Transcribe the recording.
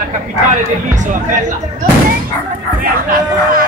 La capitale dell'isola, bella. Bella.